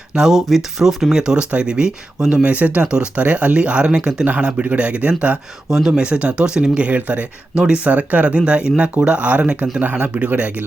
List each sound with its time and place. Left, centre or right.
0.1 s speech: centre
5.6 s speech: centre; by 10.6 s right